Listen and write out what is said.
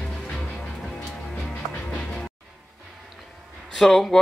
So